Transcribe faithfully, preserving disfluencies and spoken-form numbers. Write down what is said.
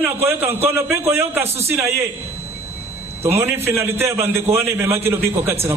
Na koyoka Nkolo mpe koyoka souci na ye, tomoni finalité ya bandeko wana ememaki lobiko kati na.